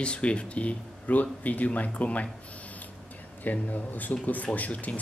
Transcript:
This with the Rode VideoMicro mic can also good for shooting